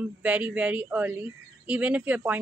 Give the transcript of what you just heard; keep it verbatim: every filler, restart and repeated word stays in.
Very, very early. Even if your appointment